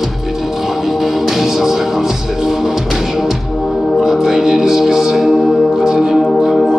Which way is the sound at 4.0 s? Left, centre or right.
Centre.